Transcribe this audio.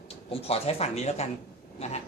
ผมขอใช้ฝั่งนี้แล้วกันนะฮะ